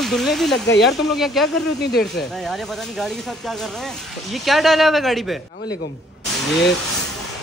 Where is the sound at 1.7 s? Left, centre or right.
Left.